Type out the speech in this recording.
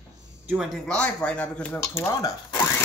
do anything live right now because of Corona.